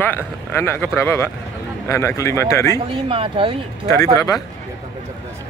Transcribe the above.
Pak, anak keberapa, Pak? Anak kelima dari? Kelima dari Dari berapa?